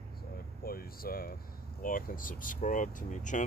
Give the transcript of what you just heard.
So please like and subscribe to my channel.